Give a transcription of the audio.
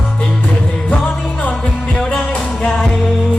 ให้เดือดให้ร้อนให้นอนคนเดียวได้ไง